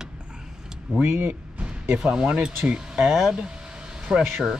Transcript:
If I wanted to add pressure